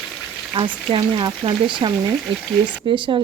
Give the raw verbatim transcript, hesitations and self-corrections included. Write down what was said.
আজকে আমি আপনাদের সামনে একটি স্পেশাল।